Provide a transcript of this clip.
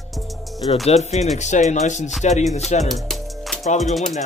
There go Dead Phoenix staying nice and steady in the center. Probably gonna win now.